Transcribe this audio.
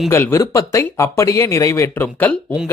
உங்கள் விருப்பத்தை அப்படியே நிறைவேற்றும் கல். உங்கள்.